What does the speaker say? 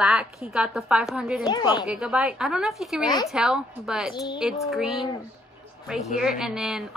Black. He got the 512 gigabyte. I don't know if you can really tell, but it's green right here, and then